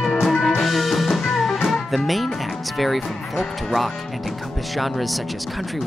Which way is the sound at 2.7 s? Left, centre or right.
Centre.